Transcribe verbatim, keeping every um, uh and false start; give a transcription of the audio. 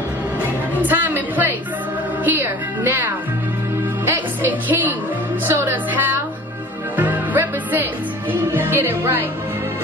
Time and place, here, now. X and King showed us how. Represent, get it right.